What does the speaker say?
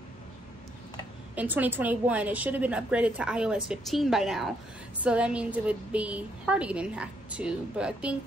In 2021, it should have been upgraded to iOS 15 by now. So that means it would be hard to get in hacked too. But I think